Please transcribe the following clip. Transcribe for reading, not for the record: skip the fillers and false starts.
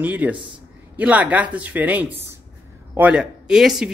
Anilhas e lagartas diferentes? Olha, esse